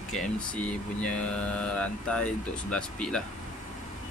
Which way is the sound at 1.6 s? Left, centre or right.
Centre.